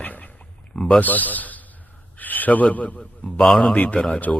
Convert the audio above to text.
بس شبد بان دی طرح چوٹ۔